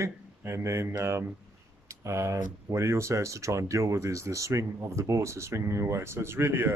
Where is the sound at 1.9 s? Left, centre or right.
Right.